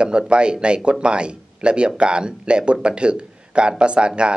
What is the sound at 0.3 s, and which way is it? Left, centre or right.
Speech, right.